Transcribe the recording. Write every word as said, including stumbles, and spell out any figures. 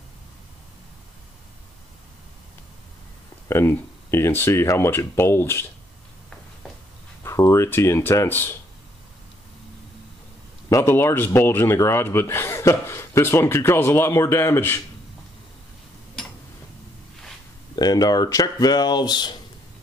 And you can see how much it bulged. Pretty intense. Not the largest bulge in the garage, but this one could cause a lot more damage. And our check valves.